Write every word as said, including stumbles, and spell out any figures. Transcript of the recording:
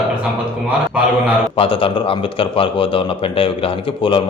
Doctor Sampath Kumar పాల్గొన్నారు. పాత Tandur Ambedkar park వద్ద ఉన్న పెంటయ్య విగ్రహానికి పూల.